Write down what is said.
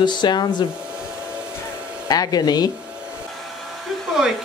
The sounds of agony. Good boy,